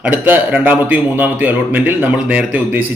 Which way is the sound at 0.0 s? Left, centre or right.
Right.